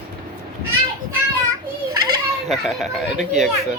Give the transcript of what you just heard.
এটা কি আঁকছো?